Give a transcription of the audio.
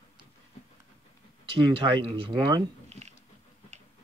Teen Titans 1.